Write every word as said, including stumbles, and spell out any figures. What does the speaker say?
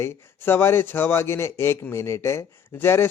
સવારે છ વાગીને એક મિનિટે, જ્યારે.